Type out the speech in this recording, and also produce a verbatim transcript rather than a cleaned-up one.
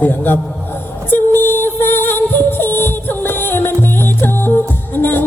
สียงครับ จะมีแฟนทั้งทีทำไมมันมีทุกข์นั่ง